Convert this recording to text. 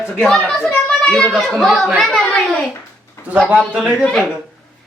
घ्यावं लागतं, विरोधात कोण देत नाही. तुझा बाप तर लय देतोय का?